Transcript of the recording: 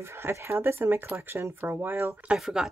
I've had this in my collection for a while. I forgot